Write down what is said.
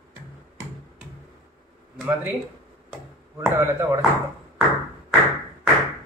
இந்த மாதிரி உருண்டை வெல்லத்தை உடச்சிக்கணும்.